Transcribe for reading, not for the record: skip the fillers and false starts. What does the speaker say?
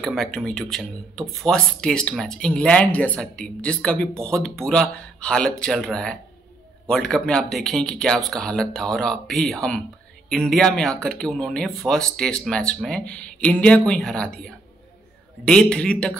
Welcome back to my YouTube channel. तो first test match England जैसा team जिसका भी बहुत बुरा हालत चल रहा है, वर्ल्ड कप में आप देखें कि क्या उसका हालत था, और अभी हम इंडिया में आकर के उन्होंने first test match में इंडिया को ही हरा दिया। डे 3 तक।